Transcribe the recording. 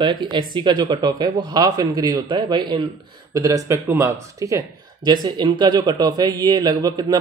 है कि एससी का जो कट ऑफ है वो हाफ इंक्रीज होता है by in with respect to marks, ठीक है। जैसे इनका जो कट ऑफ है ये लगभग कितना?